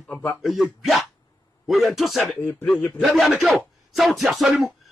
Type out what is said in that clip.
Ɛyɛ dwa. Wɔyɛ nto sɛbe. Da bia meka o sɛ wote asɔre mu.